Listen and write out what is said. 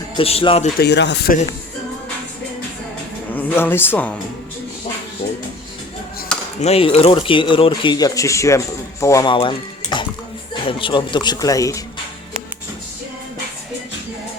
Te ślady tej rafy. No ale są. No i rurki jak czyściłem, połamałem. Trzeba by to przykleić.